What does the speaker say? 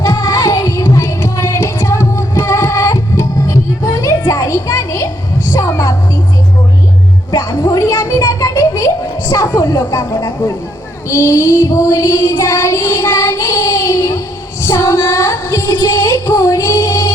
ভাই পরাণে চমৎকার। এই বলে জারি গানে সমাপ্তি যে করি, প্রাণহরি আমিন একাডেমির সাফল্য কামনা করি। এই বলি জারি গানে সমাপ্তি যে করি।